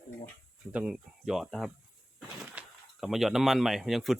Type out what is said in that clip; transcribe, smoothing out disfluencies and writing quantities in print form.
มันต้องหยอดนะครับ กลับมาหยอดน้ำมันใหม่มันยังฝืด